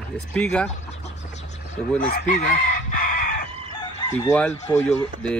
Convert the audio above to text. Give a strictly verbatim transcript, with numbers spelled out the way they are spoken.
Espiga, de buena espiga. Igual pollo de